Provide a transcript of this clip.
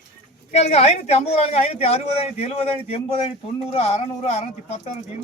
கேளுங்க. 550 ரூபாய்ங்க. 560, 570, 580, 590, 600, 610, 620.